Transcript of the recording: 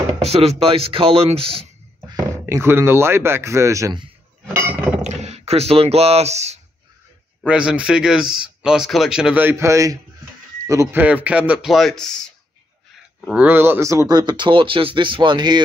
sort of base columns, including the layback version. Crystal and glass, resin figures, nice collection of EP, little pair of cabinet plates. Really like this little group of torches. This one here